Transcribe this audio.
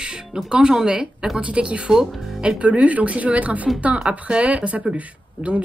Donc quand j'en mets la quantité qu'il faut, elle peluche. Donc si je veux mettre un fond de teint après, ça peluche. Donc